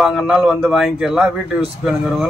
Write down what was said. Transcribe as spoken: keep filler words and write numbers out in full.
வாங்கினாலும் வந்து வாங்கிக்கலாம். வீட்டு யூஸ்க்கு வேணுங்கிறவங்க.